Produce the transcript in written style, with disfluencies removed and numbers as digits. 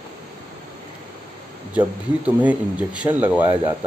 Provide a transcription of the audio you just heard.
जब भी तुम्हें इंजेक्शन लगवाया जाता।